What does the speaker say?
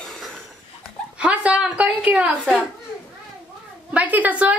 हाँ सर, हम कहीं के हाँ सर बैठी तो सो।